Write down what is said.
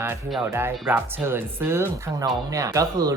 าก ๆ ที่เราได้รับเชิญ ซึ่งทางน้องเนี่ยก็คือ